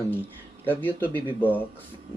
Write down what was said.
Love you too, baby box.